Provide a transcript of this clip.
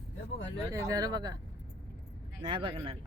हे घर बघा. नाही बघणार.